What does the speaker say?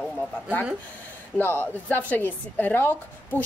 umowa, tak? No, zawsze jest rok, później.